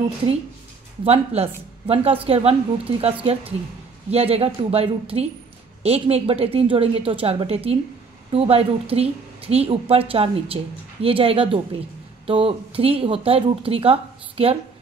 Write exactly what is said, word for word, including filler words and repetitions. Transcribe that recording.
Root three one plus one का square one, root three का square three, यह आ जाएगा two by root three. एक में एक बटे तीन जोड़ेंगे तो चार बटे तीन, two by root three, three ऊपर चार नीचे, ये जाएगा दो पे, तो थ्री होता है रूट थ्री का स्क्वायर।